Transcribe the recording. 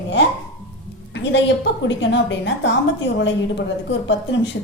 இதை எப்போ குடிக்கணும் அப்படின்னா, தாம்பத்திய உறவில் ஈடுபடுறதுக்கு ஒரு 10 நிமிஷத்துக்கு.